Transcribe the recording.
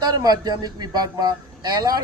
માધ્યમિક વિભાગમાં LR.